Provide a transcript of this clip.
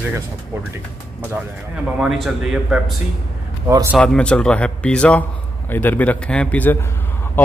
के साथ पोल्ट्री, मज़ा आ जाएगा। अब हमारी चल रही है पेप्सी और साथ में चल रहा है पिज़्ज़ा, इधर भी रखे हैं पिज़्ज़े।